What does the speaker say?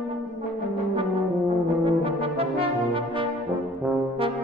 (no speech)